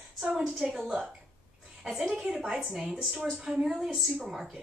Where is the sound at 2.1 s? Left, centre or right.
Centre.